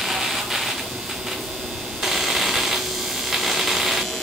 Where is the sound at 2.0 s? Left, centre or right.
Centre.